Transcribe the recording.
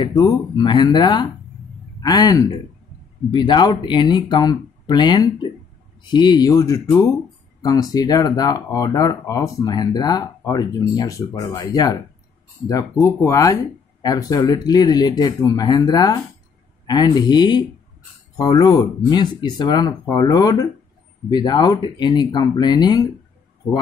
To Mahendra, and without any complaint he used to consider the order of Mahendra or junior supervisor. The cook was absolutely related to Mahendra and he followed, means Iswaran followed without any complaining.